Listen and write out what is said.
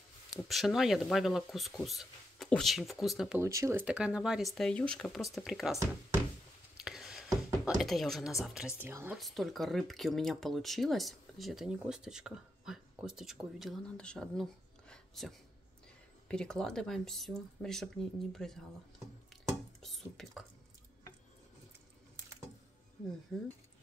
У пшена я добавила кускус. Очень вкусно получилось. Такая наваристая юшка, просто прекрасно. Это я уже на завтра сделала. Вот столько рыбки у меня получилось. Подожди, это не косточка. Ой, косточку увидела, надо же одну. Все. Перекладываем все. Смотри, чтоб не брызгало. В супик. Угу.